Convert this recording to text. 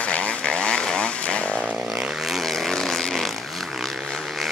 (no speech)